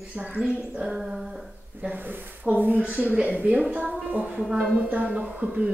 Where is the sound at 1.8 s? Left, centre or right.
Right.